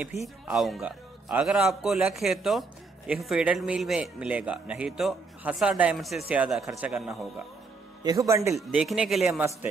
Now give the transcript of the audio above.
भी आऊंगा। अगर आपको लक है तो यह फेडल मील में मिलेगा, नहीं तो 1000 डायमंड से ज्यादा खर्चा करना होगा। यह बंडल देखने के लिए मस्त है।